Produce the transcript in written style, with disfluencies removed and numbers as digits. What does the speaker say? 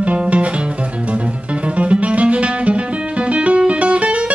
(no speech)